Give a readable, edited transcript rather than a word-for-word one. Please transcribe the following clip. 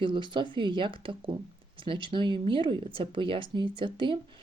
Філософію як таку. Значною мірою це пояснюється тим,